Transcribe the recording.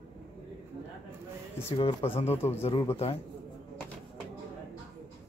किसी को अगर पसंद हो तो ज़रूर बताएं।